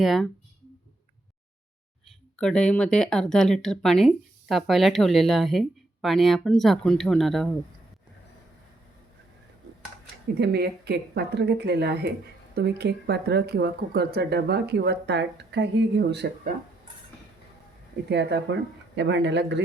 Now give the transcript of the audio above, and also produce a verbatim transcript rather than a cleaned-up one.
घ्या. कढईमध्ये अर्धा लिटर पाणी तापायला ठेवलेलं आहे. पाणी आपण झाकून ठेवणार आहोत. इथे मी एक केक पात्र घेतलेलं आहे. तुम्ही केक पात्र किंवा कुकरचा डबा किंवा ताट काहीही घेऊ शकता. इथे आता आपण या भांड्याला ग्रीस.